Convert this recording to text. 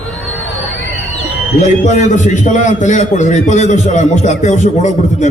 ಇಲ್ಲ, 25 ವರ್ಷ ಇಷ್ಟೆಲ್ಲ ನಾನು ತಲೆ ಹಾಕೊಂಡಿದ್ರೆ 25 ವರ್ಷ ಅಲ್ಲ, ಮೋಸ್ಟ್ಲಿ 10 ವರ್ಷ ಕೊಡೋಗ್ಬಿಡ್ತಿದ್ದೆ.